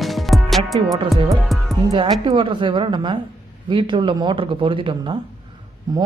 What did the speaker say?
Active water saver. இந்த active water சேவரை நம்ம வீட்டில் உள்ள மோட்டருக்கு பொருத்திட்டோம்னா.